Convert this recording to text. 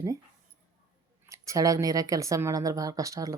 ಚಳ್ಯಾಗ ನೀರಾಗ ಕೆಲಸ ಮಾಡಂದ್ರೆ ಭಾಳ ಕಷ್ಟ.